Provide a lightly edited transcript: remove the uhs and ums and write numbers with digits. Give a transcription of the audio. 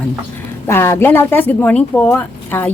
Glenn Altes, good morning po.